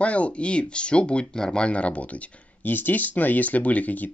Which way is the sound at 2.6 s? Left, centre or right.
Left.